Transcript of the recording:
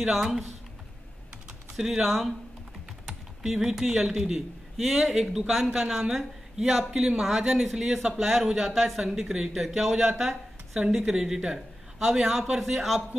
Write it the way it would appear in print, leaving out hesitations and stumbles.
Ram Shri Ram PVT LTD, ये एक दुकान का नाम है। ये आपके लिए महाजन, इसलिए सप्लायर हो जाता है सन्ड्री क्रेडिटर। क्या हो जाता है? Sundry creditor. अब यहाँ पर से आपको